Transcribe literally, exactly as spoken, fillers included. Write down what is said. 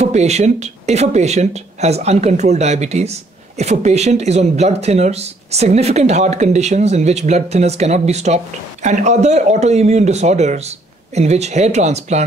A patient, if a patient has uncontrolled diabetes, if a patient is on blood thinners, significant heart conditions in which blood thinners cannot be stopped, and other autoimmune disorders in which hair transplant.